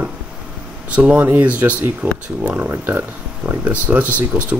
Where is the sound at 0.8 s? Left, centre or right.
Centre.